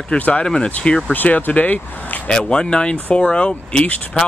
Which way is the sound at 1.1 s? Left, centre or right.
Left.